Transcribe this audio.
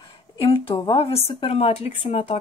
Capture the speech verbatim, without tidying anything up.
imtuvo. Visų pirma, atliksime tokį.